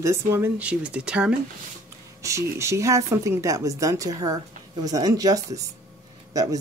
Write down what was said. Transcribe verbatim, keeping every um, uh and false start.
This woman, she was determined. She, she had something that was done to her. It was an injustice that was